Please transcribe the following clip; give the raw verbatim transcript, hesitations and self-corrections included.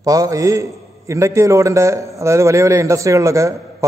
അപ്പോൾ ഈ ഇൻഡക്റ്റീവ് ലോഡിന്റെ, അതായത് വലിയ വലിയ ഇൻഡസ്ട്രികളിലൊക്കെ.